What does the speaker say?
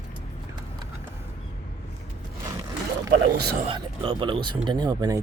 లోపల కూర్చోవాలి, లోపల కూర్చుంటేనే ఓపెన్.